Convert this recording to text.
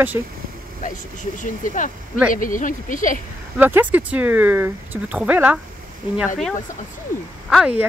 Pêcher? Bah, je ne sais pas. Mais il y avait des gens qui pêchaient. Bah, qu'est-ce que tu peux trouver là? Il n'y a rien. Des poissons. Ah si. Ah, il y a.